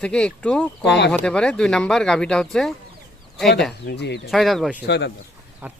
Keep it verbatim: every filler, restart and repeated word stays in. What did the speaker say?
থেকে একটু কম হতে পারে। দুই নাম্বার গাভীটা হচ্ছে এইটা। জি, এটা। ছয় দাঁত বয়সে। ছয় দাঁত বয়স। আর।